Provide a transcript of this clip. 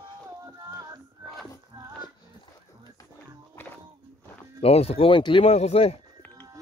No, nos tocó buen clima, José.